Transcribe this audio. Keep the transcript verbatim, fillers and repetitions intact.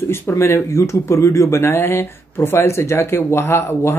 तो इस पर मैंने यूट्यूब पर वीडियो बनाया है, प्रोफाइल से जाके वहाँ वहाँ।